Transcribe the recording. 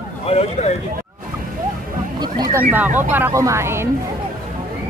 Gitgitan ba ako para kumain?